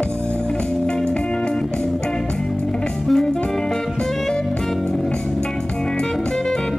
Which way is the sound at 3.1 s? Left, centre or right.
Centre.